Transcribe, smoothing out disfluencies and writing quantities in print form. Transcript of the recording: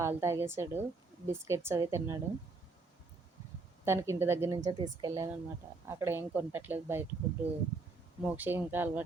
పాలు తాగేశాడు, బిస్కెట్స్ అవి తిన్నాడు. తనకి ఇంటి దగ్గర నుంచే తీసుకెళ్ళాను అనమాట. అక్కడ ఏం కొనిపెట్టలేదు బయట ఫుడ్. మోక్షి ఇంకా అలవాటు.